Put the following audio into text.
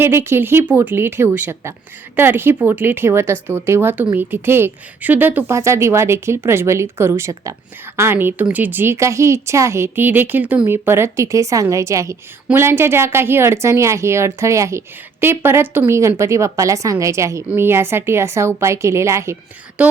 देखील ही पोटली ठेवू शकता. तर ही पोटली ठेवत असतो तेव्हा तुम्ही तिथे एक शुद्ध तुपाचा दिवा देखील प्रज्वलित करू शकता आणि तुमची जी काही इच्छा आहे ती देखील तुम्ही परत तिथे सांगायची आहे. मुलांच्या ज्या काही अडचणी आहे, अडथळे आहे, ते परत तुम्ही गणपती बाप्पाला सांगायचे आहे. मी यासाठी असा उपाय केलेला आहे. तो.